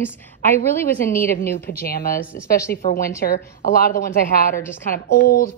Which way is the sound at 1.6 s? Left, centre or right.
Left.